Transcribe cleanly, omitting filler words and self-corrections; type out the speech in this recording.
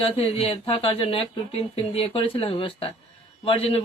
দিয়ে থাকার জন্য একটু টিন ফিন দিয়ে করেছিলাম ব্যবস্থা। বাড়ির জন্য।